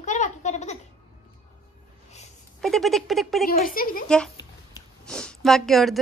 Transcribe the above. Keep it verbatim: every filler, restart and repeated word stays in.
Yukarı bak, yukarı bıdık. Bıdık bıdık bıdık bıdık. Görse bir de. Gel. Bak gördü.